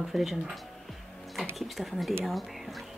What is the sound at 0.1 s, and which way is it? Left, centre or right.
Speech, centre.